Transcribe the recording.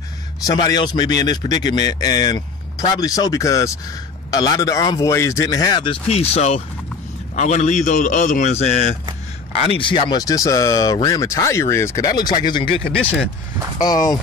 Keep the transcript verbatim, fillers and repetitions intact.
Somebody else may be in this predicament, and probably so, because a lot of the Envoys didn't have this piece. So I'm gonna leave those other ones, and I need to see how much this uh, rim and tire is, because that looks like it's in good condition. Um,